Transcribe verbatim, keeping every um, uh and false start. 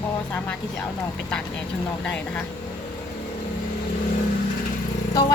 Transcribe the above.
ก็สามารถที่จะเอาน้องไปตากแดดข้างนอกได้นะคะ